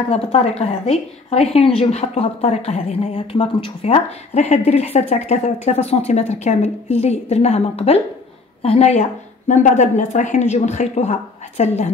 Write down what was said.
هكذا بالطريقة هذه. رايحين نجيو نحطوها بالطريقة هذه هنايا كما راكم تشوفوا فيها. رايحة ديري الحساب تاعك 3 سنتيمتر كامل اللي درناها من قبل هنايا. من بعد البنات رايحين نجيو نخيطوها حتى لهنا.